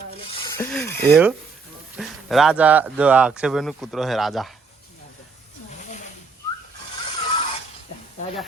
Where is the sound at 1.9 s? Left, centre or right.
Centre.